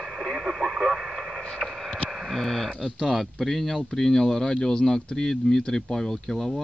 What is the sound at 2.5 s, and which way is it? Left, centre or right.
Speech, centre.